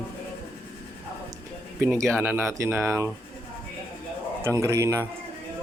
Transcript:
Pinigaan na natin ng gangrena.